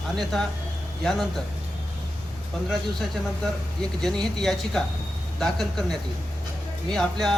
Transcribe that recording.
अन्यथा यानंतर 15 दिवसाच्या नंतर एक जनहित याचिका दाखल करण्यात येईल. मी आपल्या.